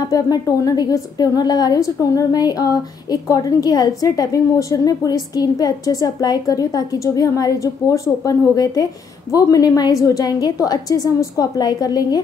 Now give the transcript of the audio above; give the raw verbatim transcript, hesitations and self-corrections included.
यहाँ पे अब मैं toner use toner लगा रही हूँ। तो टोनर मैं एक कॉटन की हेल्प से टैपिंग मोशन में पूरी स्किन पे अच्छे से अप्लाई कर रही हूँ, ताकि जो भी हमारे जो पोर्स ओपन हो गए थे वो मिनिमाइज हो जाएंगे। तो अच्छे से हम उसको अप्लाई कर लेंगे।